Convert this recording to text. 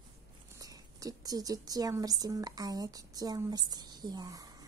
Cuci, cuci yang bersih Mbak Ayah, cuci yang bersih ya.